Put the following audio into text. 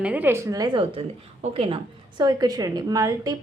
అనేది రేషనలైజ్ అవుతుంది. ఓకేనా? సో ఇక్కడ చూడండి, మల్టీ.